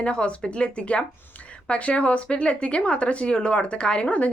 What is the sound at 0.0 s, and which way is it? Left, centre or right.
A woman's voice, left.